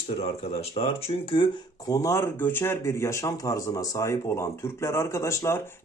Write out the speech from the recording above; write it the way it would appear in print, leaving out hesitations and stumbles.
Arkadaşlar. Çünkü konar göçer bir yaşam tarzına sahip olan Türkler arkadaşlar.